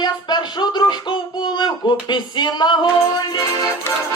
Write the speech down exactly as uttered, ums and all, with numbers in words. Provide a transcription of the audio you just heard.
Я спершу дружков були вкупі сі на голі.